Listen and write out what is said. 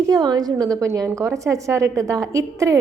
വാങ്ങിച്ചുകൊണ്ടുവന്നപ്പോൾ ഞാൻ കുറച്ച് അച്ചാറിട്ട് ദാ ഇത്ര.